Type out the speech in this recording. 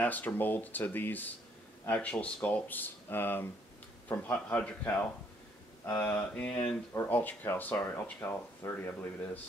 Master mold to these actual sculpts from Hydrocal or Ultracal, sorry, Ultracal 30 I believe it is.